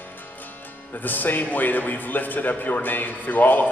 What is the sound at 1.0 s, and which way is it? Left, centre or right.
A man's voice, left.